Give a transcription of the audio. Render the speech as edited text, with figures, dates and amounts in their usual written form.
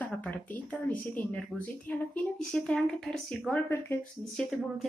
La partita, vi siete innervositi e alla fine vi siete anche persi il gol perché vi siete voluti.